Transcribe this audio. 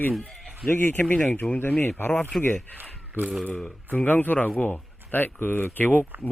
여기 캠핑장 좋은 점이 바로 앞쪽에 그 금강소라고 그 계곡.